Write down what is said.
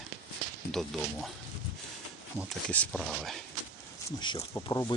Додому. Ось такі справи. Ну що, попробуємо.